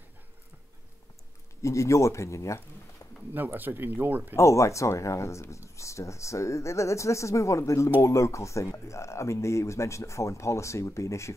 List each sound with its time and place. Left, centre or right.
1.6 s speech: left
3.3 s speech: right
4.4 s speech: left